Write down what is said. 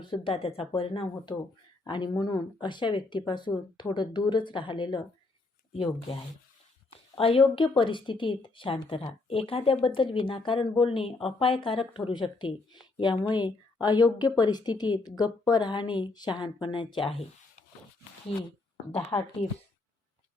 सुद्धा त्याचा परिणाम होतो आणि म्हणून अशा व्यक्तीपासून थोडं दूरच राहिलेलं योग्य आहे. अयोग्य परिस्थितीत शांत राहा. एखाद्याबद्दल विनाकारण बोलणे अपायकारक ठरू शकते. यामुळे अयोग्य परिस्थितीत गप्प राहणे शहाणपणाचे आहे. ही 10 टिप्स.